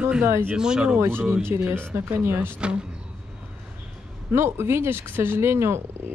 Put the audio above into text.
Ну да, зимой не очень интересно, конечно. Ну, видишь, к сожалению,